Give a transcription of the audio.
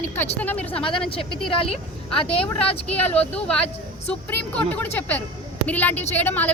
ఖచ్చితంగా మీరు సమాధానం చెప్పి తీరాలి. ఆ దేవుడు రాజకీయాలు వద్దు. సుప్రీంకోర్టు కూడా చెప్పారు మీరు ఇలాంటివి చేయడం.